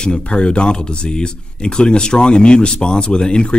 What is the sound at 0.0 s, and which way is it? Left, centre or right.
Speech, left.